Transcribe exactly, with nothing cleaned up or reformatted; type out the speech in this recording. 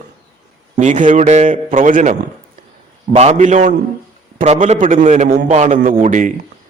മീഖയുടെ പ്രവചനം ബാബിലോൺ പ്രബലപ്പെടുന്നതിന് മുമ്പാണെന്ന് കൂടി.